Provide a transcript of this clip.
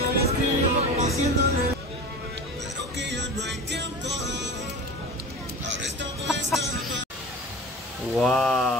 Wow.